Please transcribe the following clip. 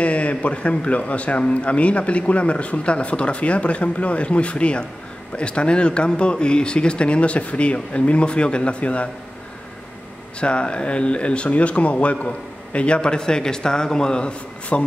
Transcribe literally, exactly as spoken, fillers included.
Eh, por ejemplo, o sea, a mí la película me resulta, la fotografía, por ejemplo, es muy fría. Están en el campo y sigues teniendo ese frío, el mismo frío que en la ciudad. O sea, el, el sonido es como hueco. Ella parece que está como zombie.